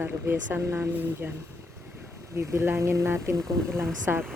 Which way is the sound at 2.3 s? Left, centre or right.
Right.